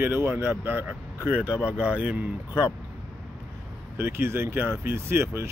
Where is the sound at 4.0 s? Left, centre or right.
Right.